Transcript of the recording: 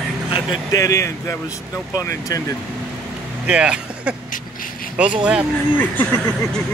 At the dead end. That was no pun intended. Yeah. Those will happen.